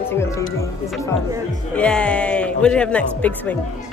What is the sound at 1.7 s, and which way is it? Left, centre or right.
Speech, centre.